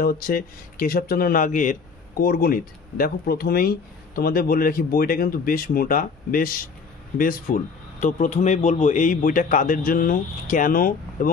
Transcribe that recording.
হচ্ছে কেশবচন্দ্র নাগের কোর গণিত। দেখো, প্রথমেই তোমাদের বলে রাখি, বইটা কিন্তু বেশ মোটা, বেশ বেশ ফুল। তো প্রথমেই বলবো এই বইটা কাদের জন্য, কেন এবং